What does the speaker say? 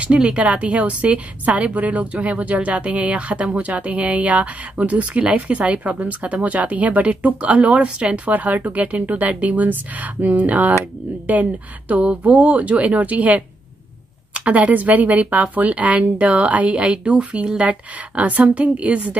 लेकर आती है, उससे सारे बुरे लोग जो हैं वो जल जाते हैं या ख़त्म हो जाते हैं या उसकी लाइफ की सारी प्रॉब्लम्स ख़त्म हो जाती हैं। But it took a lot of strength for her to get into that demon's den. तो वो जो एनर्जी है, that is very very powerful, and I do feel that something is